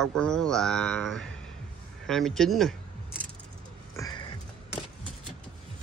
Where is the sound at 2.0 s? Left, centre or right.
Centre.